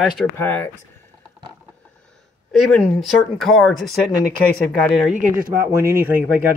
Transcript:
Blaster packs, even certain cards that's sitting in the case they've got in there. You can just about win anything if they got